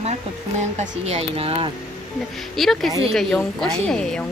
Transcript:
맑고 투명한 것이 이 아이는 네, 이렇게 했으니까 연꽃이네요.